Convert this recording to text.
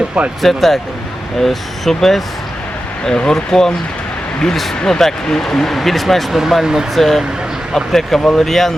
Це так, Собес, Горком, більш, ну так, більш-менш нормально це аптека Валер'ян.